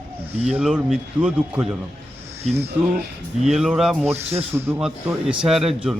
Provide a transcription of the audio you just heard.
বিএলওর মৃত্যুও দুঃখজনক, কিন্তু বিএলওরা মরছে শুধুমাত্র এসআইআরের জন্য।